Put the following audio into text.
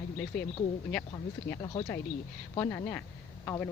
อยู่ในเฟรมกูอย่างเงี้ยความรู้สึกเนี้ยเราเข้าใจดี เพราะนั้นเนี่ยเอาเป็น